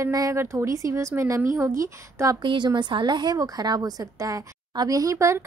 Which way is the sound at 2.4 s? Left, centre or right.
Right.